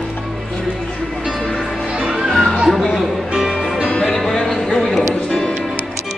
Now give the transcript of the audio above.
Better use your mic. Here we go. Ready, Bradley? Here we go. Let's do it.